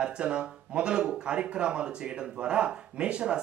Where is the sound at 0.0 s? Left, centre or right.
Right.